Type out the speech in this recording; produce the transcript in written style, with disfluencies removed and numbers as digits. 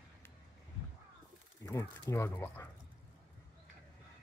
日本ツキノワグマ。